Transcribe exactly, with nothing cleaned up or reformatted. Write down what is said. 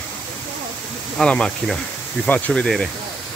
Alla macchina, vi faccio vedere.